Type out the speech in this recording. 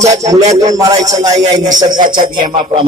घुल्यातून मरायचं नाही आहे निसर्गाच्या नियमाप्रमाणे.